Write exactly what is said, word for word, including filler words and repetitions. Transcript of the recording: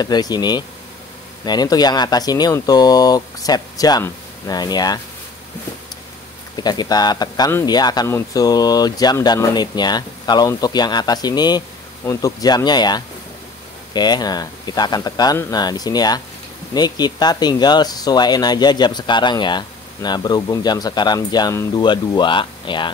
Dari sini. Nah, ini untuk yang atas ini untuk set jam. Nah, ini ya. Ketika kita tekan dia akan muncul jam dan menitnya. Kalau untuk yang atas ini untuk jamnya ya. Oke, nah kita akan tekan. Nah, di sini ya. Ini kita tinggal sesuaiin aja jam sekarang ya. Nah, berhubung jam sekarang jam dua puluh dua ya.